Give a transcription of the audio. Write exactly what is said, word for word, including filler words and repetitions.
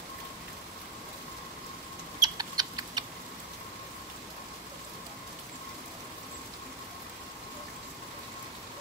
(no speech)